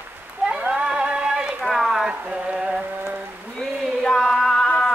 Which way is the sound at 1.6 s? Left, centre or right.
Centre.